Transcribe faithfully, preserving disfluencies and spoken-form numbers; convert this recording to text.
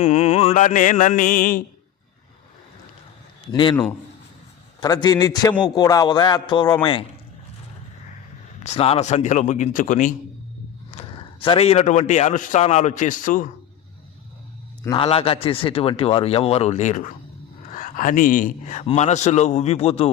నేనని. నేను ప్రతి నిత్యము కూడా ఉదయాత్పూర్వమే స్నాన సంధ్యలు ముగించుకుని సరైనటువంటి అనుష్ఠానాలు చేస్తూ నాలాగా చేసేటువంటి వారు ఎవ్వరూ లేరు అని మనసులో ఉబ్బిపోతూ.